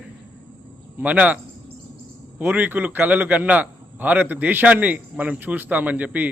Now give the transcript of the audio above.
మన పూర్వీకులు కలలు కన్న భారతదేశాన్ని మనం చూస్తామని చెప్పి.